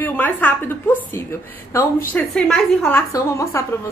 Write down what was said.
O mais rápido possível. Então, sem mais enrolação, vou mostrar pra vocês.